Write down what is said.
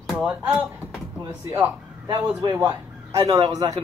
Pull it out. Let's see. Oh, that was way wide. I know that was not going to